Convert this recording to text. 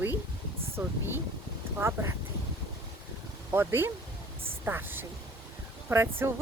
Собі два брати. Один старший, працьовитий.